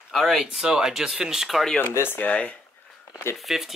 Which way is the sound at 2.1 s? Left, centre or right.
Left.